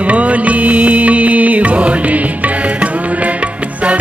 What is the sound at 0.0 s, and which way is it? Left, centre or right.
Music, right.